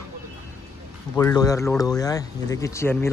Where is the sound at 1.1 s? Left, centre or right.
Centre.